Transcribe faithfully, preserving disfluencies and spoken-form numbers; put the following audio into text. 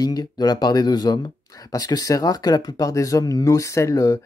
De la part des deux hommes. Parce que c'est rare que la plupart des hommes no-sell.